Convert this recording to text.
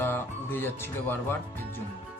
উড়ে যাচ্ছিল বারবার, এর জন্য।